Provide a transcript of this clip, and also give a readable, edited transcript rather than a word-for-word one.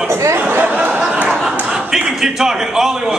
He can keep talking all he wants.